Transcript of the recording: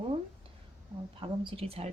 박음질이 잘.